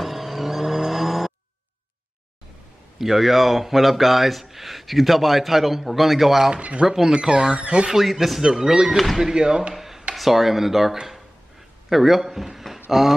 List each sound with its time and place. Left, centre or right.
0.0 s vehicle: centre
3.0 s a man's voice: centre
7.2 s speech: right
7.9 s a man's voice: centre
8.4 s speech: centre
8.9 s a man's voice: centre
9.2 s speech: right
9.8 s a sound: centre
10.1 s speech: centre
12.5 s a sound: centre